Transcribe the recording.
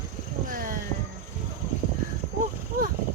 우와. 오, 우와.